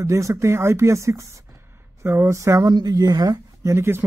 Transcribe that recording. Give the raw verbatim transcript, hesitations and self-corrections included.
देख सकते हैं I P S six seven ये है, यानी कि इसमें।